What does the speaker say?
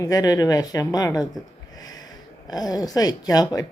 ഭയങ്കര ഒരു വിഷമമാണത്. സഹിക്കാൻ പറ്റില്ല.